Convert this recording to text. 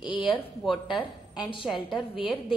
Air, water and shelter where they